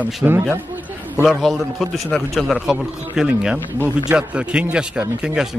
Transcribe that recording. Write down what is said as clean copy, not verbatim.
Ishlamagan. Bular oldin xuddi shunday hujjatlar qabul qilib kelingan. Bu hujjatni kengashga, men kengashning.